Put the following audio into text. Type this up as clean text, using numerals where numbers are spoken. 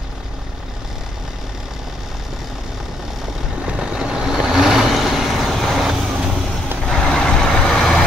(no speech)